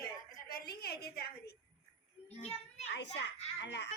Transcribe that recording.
Spelling എഴുതി വെച്ചാ മതി. ആയിഷ അല്ല.